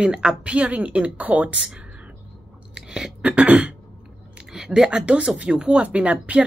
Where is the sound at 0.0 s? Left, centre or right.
Right.